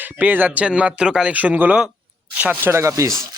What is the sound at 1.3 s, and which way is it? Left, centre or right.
Speech, right.